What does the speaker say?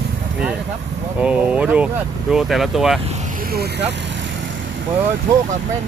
นี่ โอ้โหดูแต่ละตัว พี่ดูดครับ เบอร์โชคกับแม่น